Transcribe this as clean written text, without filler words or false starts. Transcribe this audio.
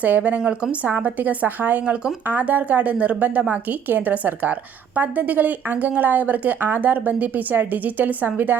സേവനങ്ങൾക്കും സാമ്പത്തിക സഹായങ്ങൾക്കും ആധാർ കാർഡ് നിർബന്ധമാക്കി കേന്ദ്ര സർക്കാർ. പദ്ധതികളിൽ അംഗങ്ങളായവർക്ക് ആധാർ ബന്ധിപ്പിച്ച ഡിജിറ്റൽ സംവിധാനം.